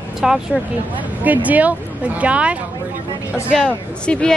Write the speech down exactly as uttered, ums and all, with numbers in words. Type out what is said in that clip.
Topps rookie. Good deal. Good guy. Let's go. C P A.